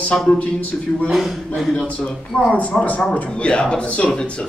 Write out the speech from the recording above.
Subroutines, if you will. Maybe that's a... Well, it's not a subroutine. Yeah, but sort of it's a